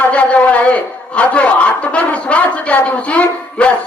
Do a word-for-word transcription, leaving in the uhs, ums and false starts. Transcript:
माझ्याजवळ आहे. हा जो आत्मविश्वास ज्या दिवशी या.